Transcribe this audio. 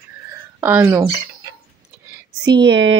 Ah, no. Sí.